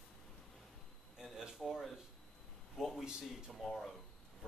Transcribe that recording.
And as far as what we see tomorrow.